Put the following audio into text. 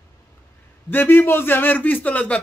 Debimos de haber visto las batallas.